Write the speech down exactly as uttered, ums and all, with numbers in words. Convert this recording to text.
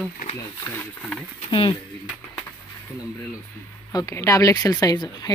ఇట్లా సైజ్ వస్తుంది. Full umbrella వస్తుంది. Okay, double X L size.